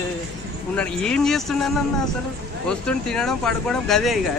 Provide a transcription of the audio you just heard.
ఉన్నాడు. ఏం చేస్తున్నానన్న అసలు? వస్తుండి తినడం పడుకోవడం గదే ఇక.